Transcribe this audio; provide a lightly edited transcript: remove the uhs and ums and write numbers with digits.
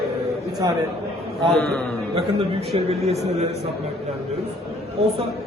Bir tane aldık. Yakında Büyükşehir Belediyesi'ne de satmayı planlıyoruz. Olsa.